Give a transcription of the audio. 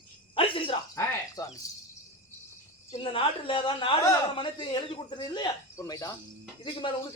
ஹரிச்சந்திரா. சுவாமி. இந்த நாட்டுல தான் நாடு நகரம் அனைத்தையும் எழுதி கொடுத்துரு இல்லையா? உண்மைதான். இதுக்கு மேல உனக்கு.